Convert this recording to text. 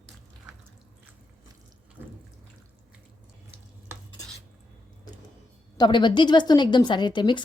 તો આપણે બધી જ વસ્તુને એકદમ સારી રીતે મિક્સ